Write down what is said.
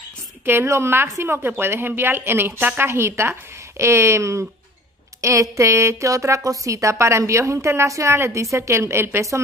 Que es lo máximo que puedes enviar en esta cajita. ¿Qué otra cosita? Para envíos internacionales dice que el peso